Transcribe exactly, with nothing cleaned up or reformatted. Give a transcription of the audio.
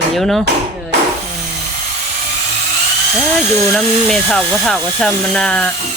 อยู่เนาะ เลย เอ้ออยู่นำแม่เฒ่าพ่อเฒ่าก็ซ้ำมันน่ะ.